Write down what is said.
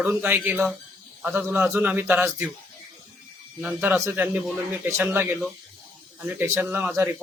रडून काय केलं, आता तुला अजून आम्ही त्रास देऊ. नंतर असं त्यांनी बोलून मी स्टेशनला गेलो आणि स्टेशनला माझा रिपोर्ट.